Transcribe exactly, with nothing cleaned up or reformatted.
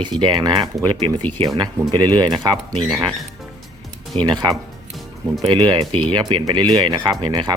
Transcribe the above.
สีแดงนะฮะผมก็จะเปลี่ยนเป็นสีเขียวนะหมุนไปเรื่อยๆนะครับนี่นะฮะ นี่นะครับ หมุนไปเรื่อยสีก็เปลี่ยนไปเรื่อยๆนะครับเห็นไหมครับ